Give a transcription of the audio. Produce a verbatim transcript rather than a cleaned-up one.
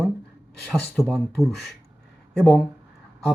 স্বাস্থ্যবান পুরুষ এবং।